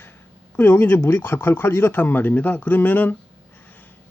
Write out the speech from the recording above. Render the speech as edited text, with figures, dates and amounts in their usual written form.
그럼 여기 이제 물이 콸콸콸 이렇단 말입니다. 그러면은